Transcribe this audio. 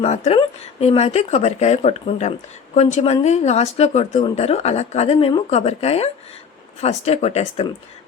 మాత్రం మేమైతే కొబ్బరికాయ కొట్టుకుంటాం. కొంచెమంది లాస్ట్లో కొడుతూ ఉంటారు, అలా కాదు, మేము కొబ్బరికాయ ఫస్టే కొట్టేస్తాం.